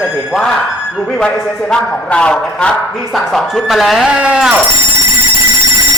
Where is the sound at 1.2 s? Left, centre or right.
Centre.